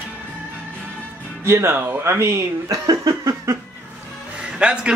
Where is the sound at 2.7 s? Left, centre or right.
Right.